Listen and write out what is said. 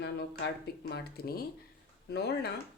ನಾನು ಕಾರ್ಡ್ ಪಿಕ್ ಮಾಡ್ತೀನಿ, ನೋಡೋಣ.